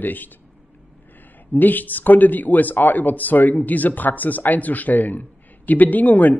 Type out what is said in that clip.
Nichts konnte die USA überzeugen, diese Praxis einzustellen. Die Bedingungen